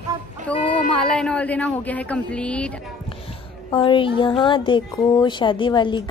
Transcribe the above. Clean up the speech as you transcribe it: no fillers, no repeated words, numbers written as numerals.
तो माला and all देना हो गया है कंप्लीट। और यहाँ देखो शादी वाली।